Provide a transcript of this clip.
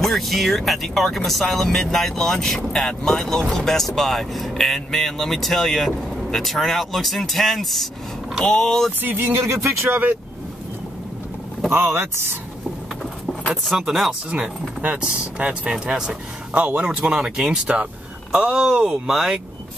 We're here at the Arkham Asylum Midnight Launch at my local Best Buy. And man, let me tell you, the turnout looks intense. Oh, let's see if you can get a good picture of it. Oh, that's something else, isn't it? That's fantastic. Oh, I wonder what's going on at GameStop. Oh my.